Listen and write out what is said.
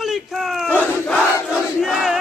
Cholikha.